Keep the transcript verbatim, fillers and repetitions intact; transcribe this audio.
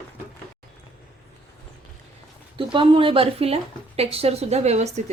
तुपामुळे बर्फीला टेक्स्चरसुद्धा व्यवस्थित.